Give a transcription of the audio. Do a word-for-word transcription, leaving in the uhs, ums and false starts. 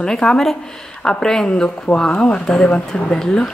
Le camere. Aprendo qua, guardate quanto è bello.